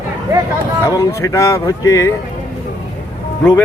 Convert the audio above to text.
এবং সেটা হচ্ছে গ্লোবাল।